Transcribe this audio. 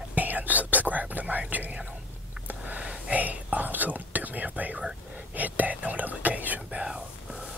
And subscribe to my channel. Hey, also do me a favor, hit that notification bell.